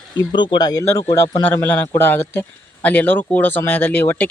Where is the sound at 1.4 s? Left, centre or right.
Left.